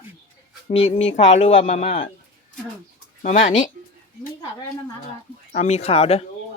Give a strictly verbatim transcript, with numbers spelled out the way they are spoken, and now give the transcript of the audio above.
มีมีขาวหรือว่ามาม่า มาม่านี้ มีขาวได้มาม่า เอามีขาวเด้อ